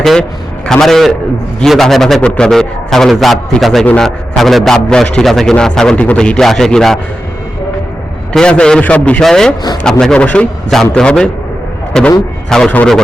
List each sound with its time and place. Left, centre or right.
0.7 s a man's voice: centre
2.2 s a man's voice: centre
2.5 s a man's voice: centre
8.3 s a man's voice: centre
9.2 s a man's voice: centre
10.2 s a man's voice: left
10.9 s a man's voice: centre